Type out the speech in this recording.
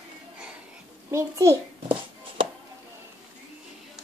Μίτσι.